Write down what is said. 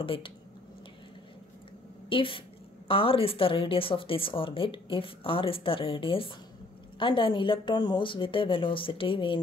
Orbit. If r is the radius of this orbit, if r is the radius, and an electron moves with a velocity v.